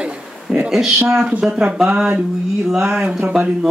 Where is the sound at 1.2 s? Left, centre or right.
Right.